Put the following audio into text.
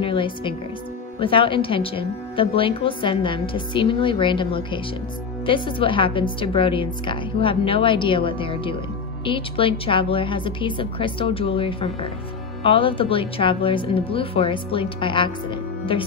Interlace fingers. Without intention, the blink will send them to seemingly random locations. This is what happens to Brody and Sky, who have no idea what they are doing. Each Blinc traveler has a piece of crystal jewelry from Earth. All of the Blinc travelers in the Blue Forest blinked by accident. Their